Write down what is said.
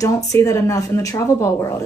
Don't see that enough in the travel ball world.